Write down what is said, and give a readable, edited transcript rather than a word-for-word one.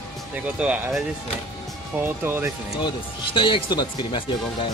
ってことはあれですね、ほうとうですね。そうです。日田焼きそば作りますよ、今回。